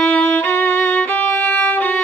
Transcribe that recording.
(no speech)